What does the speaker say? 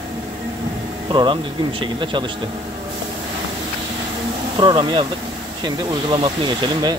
Program düzgün bir şekilde çalıştı. Programı yazdık. Şimdi uygulamasını geçelim ve